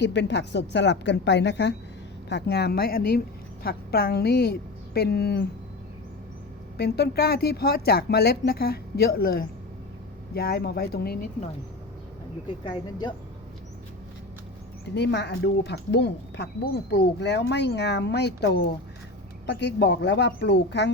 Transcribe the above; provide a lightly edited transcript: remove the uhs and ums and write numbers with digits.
กินเป็นผักสดสลับกันไปนะคะ ผักงามไหมอันนี้ผักปลังนี่เป็นต้นกล้าที่เพาะจากเมล็ดนะคะ เยอะเลย ย้ายมาไว้ตรงนี้นิดหน่อย อยู่ไกลๆนั้นเยอะ ทีนี้มาดูผักบุ้งผักบุ้งปลูกแล้วไม่งามไม่โต ป้ากิ๊กบอกแล้วว่าปลูกครั้ง